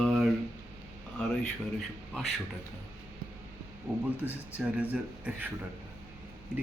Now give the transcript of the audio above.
250, 250, 500 টাকা। ও বলতেছে 4100 টাকা। এটা।